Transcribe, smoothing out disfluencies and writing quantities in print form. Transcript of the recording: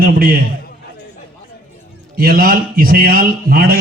நம்முடைய இயலால் இசையால் நாடக.